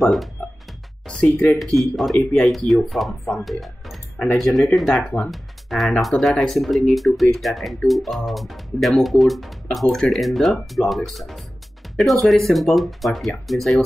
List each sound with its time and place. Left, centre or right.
1.0 s speech: centre
1.8 s speech: centre
3.6 s music: centre
4.2 s speech: centre